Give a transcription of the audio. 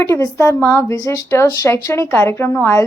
વિસ્તારમાં વિશિષ્ટ શૈક્ષણિક કાર્યક્રમનું આયોજન.